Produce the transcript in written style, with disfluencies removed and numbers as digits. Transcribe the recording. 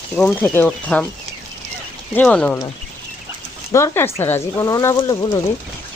ঘুম থেকে উঠতাম? জীবনেও না, দরকার ছাড়া জীবনেও না বললে ভুল হবে।